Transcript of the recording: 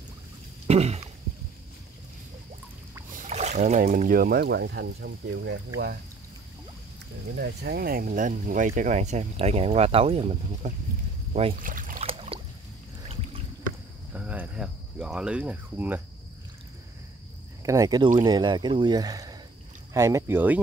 Ở này mình vừa mới hoàn thành xong chiều ngày hôm qua. Rồi bữa nay sáng nay mình lên mình quay cho các bạn xem. Tại ngày hôm qua tối rồi mình không có quay. Rồi thấy không? Gọ lưới nè, khung nè. Cái này cái đuôi này là cái đuôi 2,5 mét.